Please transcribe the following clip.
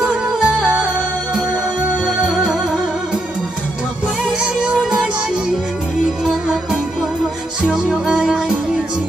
人。我回想来时，你较悲欢，相爱彼。